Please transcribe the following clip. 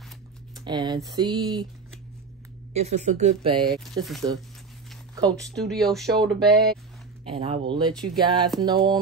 And see if it's a good bag. This is a Coach Studio shoulder bag, and I will let you guys know on